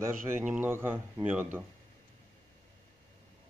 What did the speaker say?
Даже немного меду.